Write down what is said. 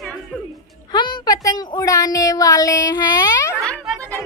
हम पतंग उड़ाने वाले हैं।